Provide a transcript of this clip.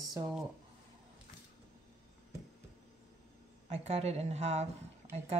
So I cut it in half. I cut